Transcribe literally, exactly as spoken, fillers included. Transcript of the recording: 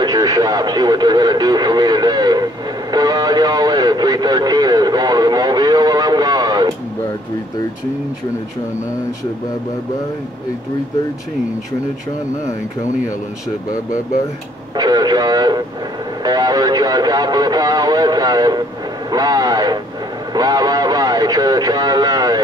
Butcher shop, see what they're gonna do for me today. Put on y'all later. three thirteen is going to the Mobile and I'm gone. Bye three thirteen, Trinitron nine said bye bye bye. eight three thirteen, Trinitron nine, Coney Island said bye bye bye. Trinitron, hey, I heard you on top of the pile that time. Bye. Bye, bye, bye. Trinitron nine.